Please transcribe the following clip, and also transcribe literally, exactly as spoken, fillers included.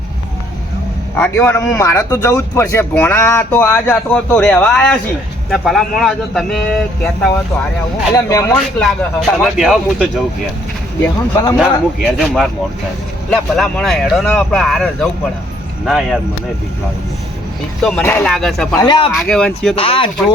આગેવાન, હું મારે તો જવું જ પડશે. ભોણા તો આજ આતો તો રહેવા આયા છે. એટલે ભલા મોણા, જો તમે કહેતા હોય તો હારે આવું. એટલે મહેમાન બીક લાગે છે. તમે બેહો, હું તો જઉં ઘેર. બેહન ભલા મોણા. ના, હું ઘેર જાઉં, માર મોડું થાય. એટલે ભલા મોણા, હેડો ને, આપણે હારે જવું પડે. ના યાર, મને બીક લાગે. બીક તો મને લાગે છે, પણ અલ્યા, આગેવાન છીએ તો આ જવું તો પડશે.